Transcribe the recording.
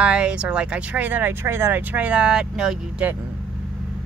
Guys are like, I try that, I try that, I try that. No, you didn't.